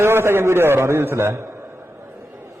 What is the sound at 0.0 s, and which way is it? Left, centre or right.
A man's voice, right.